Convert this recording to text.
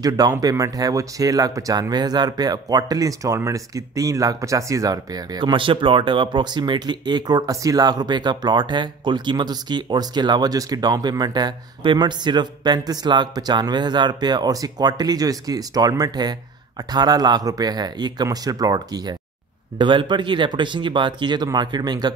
जो down payment है वो 6,95,000 रुपये, क्वार्टरली इंस्टॉलमेंट इसकी 3,85,000 रुपये है। कमर्शियल प्लॉट है अप्रोक्सीमेटली 1 करोड़ 80 लाख रुपए का प्लॉट है कुल कीमत उसकी, और इसके अलावा जो इसकी डाउन पेमेंट है, पेमेंट सिर्फ 35,95,000 रुपये और इसकी क्वार्टरली जो इसकी इंस्टॉलमेंट है 18 लाख रुपये है। ये कमर्शियल प्लॉट की है। डेवलपर की रेपुटेशन की बात की जाए तो मार्केट में इनका